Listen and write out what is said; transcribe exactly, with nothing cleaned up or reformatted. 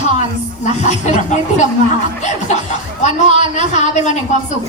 พรนะคะที่เตรียมมา วันพรนะคะ เป็นวันแห่งความสุข